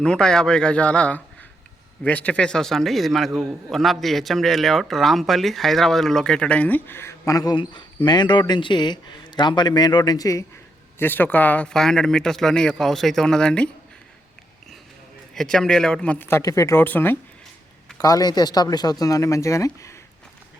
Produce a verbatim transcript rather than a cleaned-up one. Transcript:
నూట యాభై గజాల west face house అండి. ఇది మనకు one of the H M D A layout, Rampalli, హైదరాబాద్లో లొకేటెడ్ అయింది. మనకు మెయిన్ రోడ్ నుంచి, రాంపల్లి మెయిన్ రోడ్ నుంచి జస్ట్ ఒక ఫైవ్ హండ్రెడ్ మీటర్స్లోనే ఈ యొక్క హౌస్ అయితే ఉన్నదండి. హెచ్ఎండిఏ లేఅవుట్, మొత్తం thirty feet roads ఉన్నాయి. కాలనీ అయితే ఎస్టాబ్లిష్ అవుతుందండి మంచిగానే.